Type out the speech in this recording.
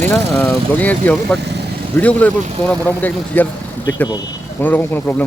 না ব্লগিংয়ের কী হবে, বাট ভিডিওগুলো এরপর তোমরা মোটামুটি একদম ক্লিয়ার দেখতে পাবো, কোনো রকম কোনো প্রবলেম।